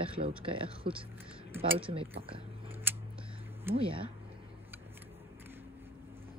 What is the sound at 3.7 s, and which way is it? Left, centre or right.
Speech, centre.